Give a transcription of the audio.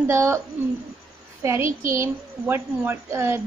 The ferry came, what